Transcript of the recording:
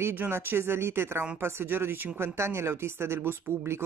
Un'accesa lite tra un passeggero di 50 anni e l'autista del bus pubblico.